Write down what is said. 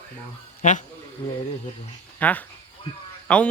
บ่ ฮะ เมื่อยเด้เฮ็ด ฮะ เอา